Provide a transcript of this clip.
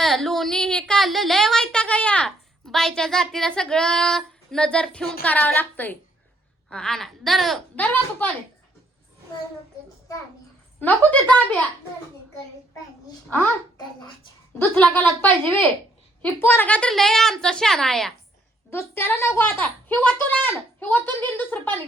लोणी हे काढलं, लय वाईटा गया. बायच्या जातीला सगळं नजर ठेवून करावं लागतंय. हा, आणा दर दर बापू पाणी. नको ते ताब्या. हा, दुसरा गलात पाहिजे वे. ही पोरगा तर लय आमचा शान आया. दुसऱ्याला नको आता. ही वतून आण, ही वतून देईन दुसरं पाणी.